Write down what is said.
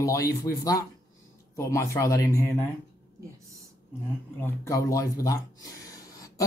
Live with that. Thought I might throw that in here now. Yes. Yeah, I'm going to go live with that.